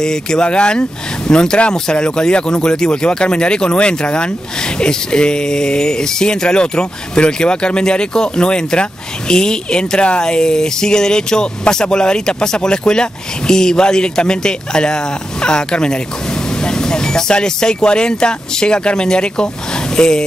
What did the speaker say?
Que va a GAN, no entramos a la localidad con un colectivo, el que va a Carmen de Areco no entra a GAN, sí entra el otro, pero el que va a Carmen de Areco no entra y entra, sigue derecho, pasa por la garita, pasa por la escuela y va directamente a Carmen de Areco. Perfecto. Sale 6:40, llega a Carmen de Areco.